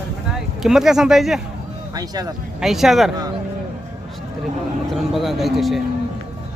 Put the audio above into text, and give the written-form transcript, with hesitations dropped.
किंमत काय सांगता याची? 80,000. 80,000. तरी बघा मित्रांनो, बघा गाई कशी आहे.